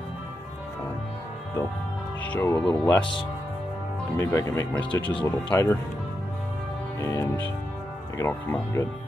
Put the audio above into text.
They'll show a little less, and maybe I can make my stitches a little tighter and make it all come out good.